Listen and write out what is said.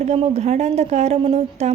మార్గము గాఢాంధకారమును.